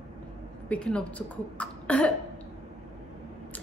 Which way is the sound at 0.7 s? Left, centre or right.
Centre.